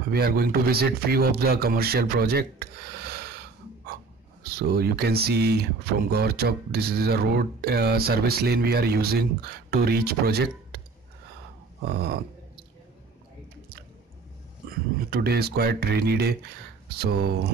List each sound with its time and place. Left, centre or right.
0.1 s speech: right
4.4 s speech: right
11.9 s speech: right
14.7 s speech: right